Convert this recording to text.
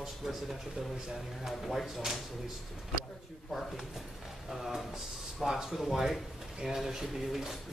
Most residential buildings down here have white zones, at least one or two parking spots for the white, and there should be at least